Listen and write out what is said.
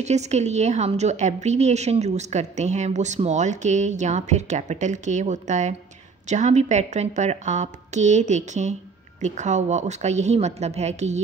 Stitches के लिए हम जो एब्रीविएशन यूज़ करते हैं वो स्मॉल के या फिर कैपिटल के होता है। जहाँ भी पैटर्न पर आप के देखें लिखा हुआ, उसका यही मतलब है कि ये।